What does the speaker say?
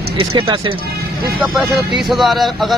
इसके पैसे? इसका पैसे तो 30,000 है। अगर।